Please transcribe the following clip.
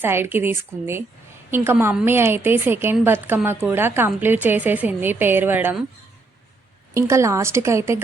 సైడ్కి తీసుకుంది. ఇంకా మమ్మీ అయితే సెకండ్ బతుకమ్మ కూడా కంప్లీట్ చేసేసింది పేరవడం. ఇంకా లాస్ట్కి అయితే.